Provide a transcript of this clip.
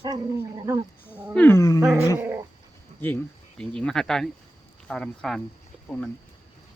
หญิงหญิงหญิงมาหาตานี่ตารำคาญพวกนั้น